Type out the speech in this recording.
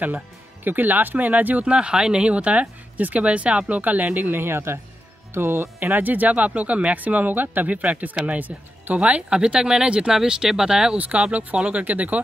करना, क्योंकि लास्ट में एनर्जी उतना हाई नहीं होता है, जिसके वजह से आप लोगों का लैंडिंग नहीं आता है। तो एनर्जी जब आप लोगों का मैक्सिमम होगा तभी प्रैक्टिस करना है इसे। तो भाई अभी तक मैंने जितना भी स्टेप बताया उसका आप लोग फॉलो करके देखो।